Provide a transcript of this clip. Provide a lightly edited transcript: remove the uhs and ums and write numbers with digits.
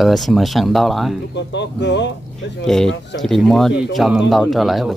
Xi măng sẵn đâu là chị chỉ mua cho nó đâu trở lại.